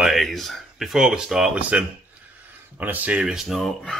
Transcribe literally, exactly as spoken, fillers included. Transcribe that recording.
Before we start, listen, on a serious note,